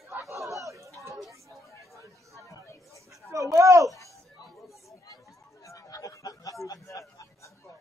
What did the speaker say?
Go, Will!